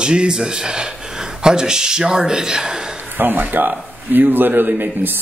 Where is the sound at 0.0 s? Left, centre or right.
Right.